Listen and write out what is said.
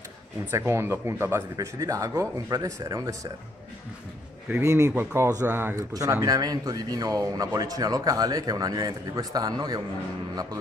Un secondo appunto a base di pesce di lago, un pre-dessert e un dessert. Per i vini qualcosa che C'è un abbinamento di vino, una bollicina locale, che è una new entry di quest'anno, che è una produzione.